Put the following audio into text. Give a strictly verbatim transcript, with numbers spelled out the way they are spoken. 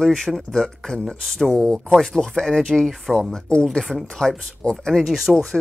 Solution that can store quite a lot of energy from all different types of energy sources.